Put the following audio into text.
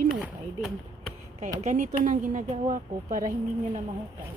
Hinukay din. Kaya ganito nang ginagawa ko para hindi niya na mahukay.